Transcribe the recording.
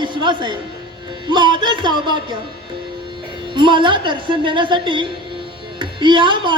विश्वास आहे, माझं सौभाग्य मला दर्शन देण्यासाठी या.